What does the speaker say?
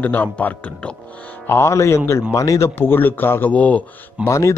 நாம் பார்க்கின்றோம். ஆலயங்கள் மனித புகழுக்காகவோ மனித